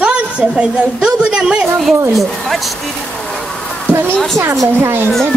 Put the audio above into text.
Сонце хай завжди буде мир. На волю. Промінцями грає небо.